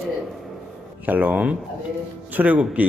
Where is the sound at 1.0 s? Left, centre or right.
Right.